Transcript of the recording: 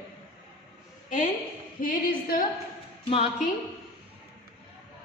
And here is the marking.